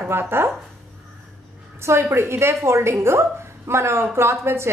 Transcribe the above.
తర్వాత సో ఇప్పుడు ఇదే ఫోల్డింగ్ మనం క్లాత్ మీద.